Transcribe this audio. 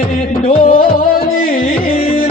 ઢોલી.